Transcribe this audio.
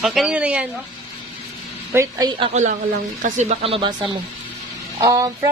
Oh, kanino na yan? Wait, ay, ako lang, ako lang. Kasi baka mabasa mo. From